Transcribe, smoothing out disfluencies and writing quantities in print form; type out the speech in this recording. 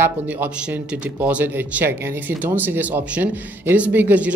Tap on the option to deposit a check, and if you don't see this option, it is because you